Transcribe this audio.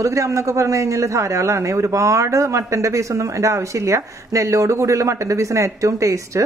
Gram എന്നൊക്കെ പറഞ്ഞു കഴിഞ്ഞാൽ ധാരാളമാണ്. ഒരുപാട് മട്ടന്റെ പീസൊന്നും അതിന്റെ ആവശ്യമില്ല. നെല്ലോട് കൂടിയുള്ള മട്ടന്റെ പീസിന് ഏറ്റവും ടേസ്റ്റ്.